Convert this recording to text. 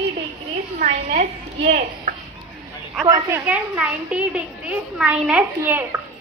Degrees minus A. Cosecant 90 degrees minus A.